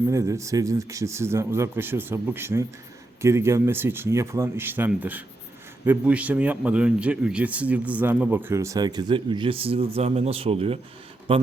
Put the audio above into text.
Nedir? Sevdiğiniz kişi sizden uzaklaşırsa bu kişinin geri gelmesi için yapılan işlemdir. Ve bu işlemi yapmadan önce ücretsiz yıldızname bakıyoruz herkese. Ücretsiz yıldızname nasıl oluyor? Bana